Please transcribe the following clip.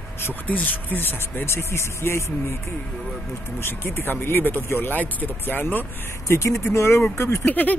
Σου χτίζει, σου χτίζει suspense, έχει ησυχία, έχει τη μουσική τη χαμηλή με το βιολάκι και το πιάνο και εκείνη την ώρα που κάποιος πει.